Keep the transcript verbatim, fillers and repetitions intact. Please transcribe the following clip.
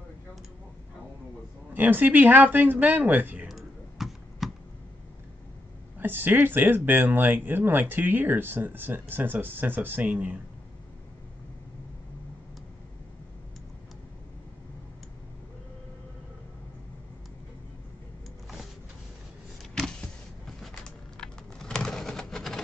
M C B, how have things been with you? I seriously, it's been like it's been like two years since since, since I've since I've seen you.